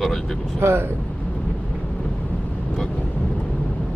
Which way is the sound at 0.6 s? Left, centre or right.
Right.